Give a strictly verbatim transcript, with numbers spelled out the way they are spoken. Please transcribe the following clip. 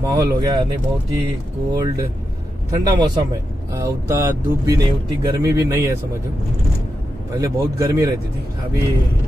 माहौल हो गया, नहीं बहुत ही कोल्ड ठंडा मौसम है, उतना धूप भी नहीं, उतनी गर्मी भी नहीं है समझो। पहले बहुत गर्मी रहती थी, अभी।